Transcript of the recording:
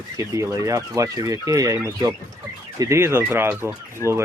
Таке біле. Я побачив яке, я йому дзьоб підрізав зразу, зловив.